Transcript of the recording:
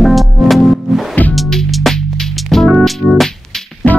(no speech)